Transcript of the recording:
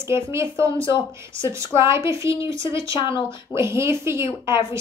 Give me a thumbs up, subscribe if you're new to the channel. We're here for you every